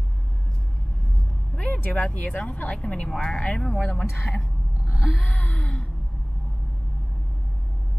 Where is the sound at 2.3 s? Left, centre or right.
Centre.